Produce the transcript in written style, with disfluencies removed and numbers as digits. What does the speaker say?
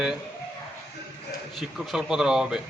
শিক্ষক স্বল্পতার অভাবে।